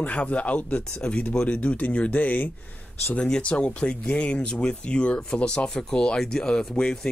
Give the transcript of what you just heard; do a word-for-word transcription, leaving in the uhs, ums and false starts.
Have the outlet of hitbodedut in your day, so then Yetzer will play games with your philosophical idea, uh, way of thinking.